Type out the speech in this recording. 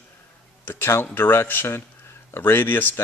the count direction, a radius,